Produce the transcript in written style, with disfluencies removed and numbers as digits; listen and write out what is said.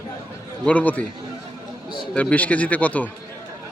গরুপতি 20 কেজিতে কত?